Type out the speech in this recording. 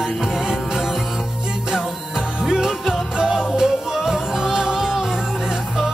You don't know.